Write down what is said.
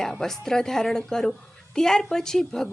વસ્ત્ર ધારણ કરો. ત્યાર પછી.